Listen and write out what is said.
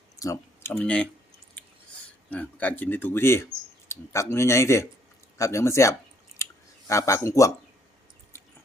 ครับทำยังไง การกินที่ถูกวิธี ตักยังไงสิครับอย่างมันแซ่บ อาปากกว้างๆ